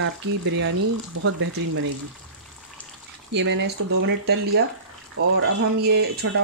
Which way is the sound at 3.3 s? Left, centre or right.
Right.